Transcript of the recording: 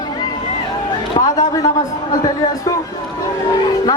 పాదాభి నమస్కారాలు తెలియజేస్తూ.